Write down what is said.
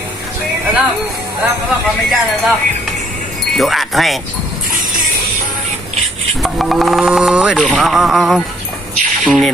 แล้วเขาบอกเขาไม่ยากแล้ว เดี๋ยวอัดให้ โอ้ยดูเอาเอาเอาเอา นี่